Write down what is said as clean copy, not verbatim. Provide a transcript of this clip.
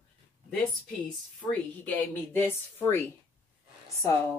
This piece free. He gave me this free. So.